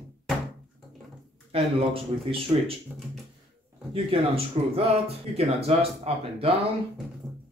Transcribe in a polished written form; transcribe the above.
and locks with this switch. You can unscrew that, you can adjust up and down.